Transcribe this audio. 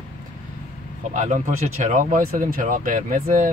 خب الان پشت چراغ وایسادیم، چراغ قرمز.